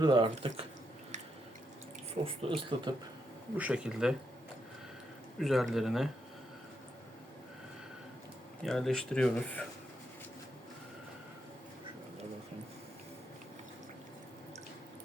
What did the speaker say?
Da artık sosla ıslatıp bu şekilde üzerlerine yerleştiriyoruz. Şöyle bakın.